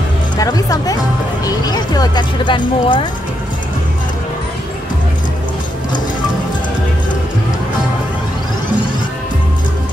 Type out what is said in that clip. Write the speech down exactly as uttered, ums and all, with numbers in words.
That'll be something. eighty, I feel like that should have been more.